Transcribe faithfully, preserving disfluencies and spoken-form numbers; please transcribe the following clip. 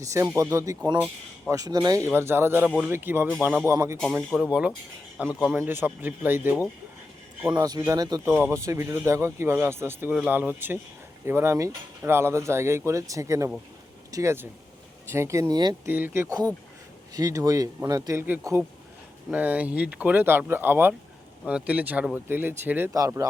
Same পদ্ধতি, কোনো অসুবিধা নেই। এবার যারা যারা বলবে কীভাবে বানাবো আমাকে কমেন্ট করে বলো, আমি কমেন্টে সব রিপ্লাই দেবো, কোনো অসুবিধা নেই। তো তো অবশ্যই ভিডিওটা দেখো কীভাবে আস্তে আস্তে করে লাল হচ্ছে। এবার আমি এটা আলাদা জায়গায় করে ছেঁকে নেব, ঠিক আছে। ছেঁকে নিয়ে তেলকে খুব হিট হয়ে, মানে তেলকে খুব হিট করে তারপরে আবার মানে তেলে ছাড়বো, তেলে ছেড়ে তারপরে।